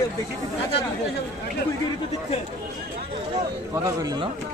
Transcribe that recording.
কত করে নিল?